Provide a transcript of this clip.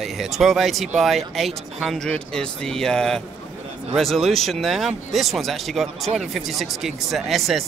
Here, 1280 by 800 is the resolution there. This one's actually got 256 gigs SSD.